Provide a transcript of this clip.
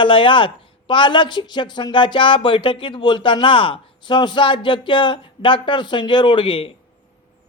कार्यालयात पालक शिक्षक संघाच्या बैठकीत बोलताना संस्था अध्यक्ष डॉक्टर संजय रोडगे.